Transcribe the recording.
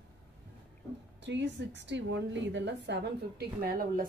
360 only. இதெல்லாம் 750க்கு மேலே உள்ள.